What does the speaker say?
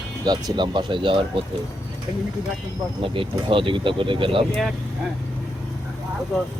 যাচ্ছিলাম বাসায় যাওয়ার পথে ওনাকে একটু সহযোগিতা করে গেলাম।